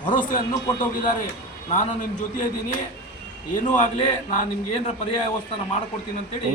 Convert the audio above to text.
ಭರವಸೆಯನ್ನು ಕೊಟ್ಟು ಹೋಗಿದ್ದಾರೆ. ನಾನು ನಿಮ್ಮ ಜೊತೆ ಇದ್ದೀನಿ, ಏನೂ ಆಗಲಿ ನಾನು ನಿಮ್ಗೆ ಏನಾರ ಪರ್ಯಾಯ ವ್ಯವಸ್ಥೆನ ಮಾಡಿಕೊಡ್ತೀನಿ ಅಂತೇಳಿ.